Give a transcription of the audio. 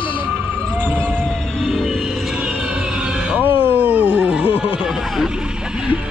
Oh!